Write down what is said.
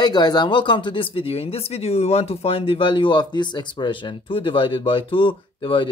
Hey guys, and welcome to this video. In this video we want to find the value of this expression 2 divided by 2 divided